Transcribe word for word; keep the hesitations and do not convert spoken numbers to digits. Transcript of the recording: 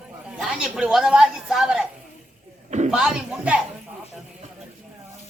ஏன் இப்படி உதவாகி சாவற பாவி முண்டை?